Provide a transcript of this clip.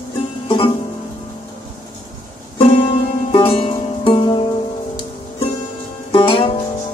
(no speech)